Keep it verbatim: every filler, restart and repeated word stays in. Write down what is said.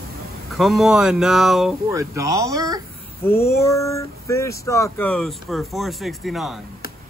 Come on now. For a dollar? Four fish tacos for four sixty-nine.